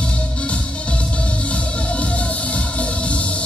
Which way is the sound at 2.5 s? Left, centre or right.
Left.